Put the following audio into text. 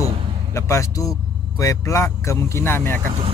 Lepas tu kuih plug kemungkinan Amir akan tukar.